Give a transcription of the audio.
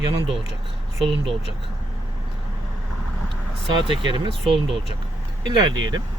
Yanında olacak. Solunda olacak. Sağ tekerimiz solunda olacak. İlerleyelim.